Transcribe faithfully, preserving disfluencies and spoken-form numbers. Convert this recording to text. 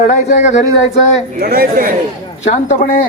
लढायचंय का घरी जायचंय? शांतपणे.